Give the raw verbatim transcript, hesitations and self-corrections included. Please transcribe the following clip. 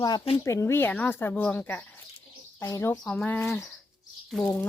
ว่ามันเป็นเวียเนาะสะบวงกะ ไปลกเออกมา บง.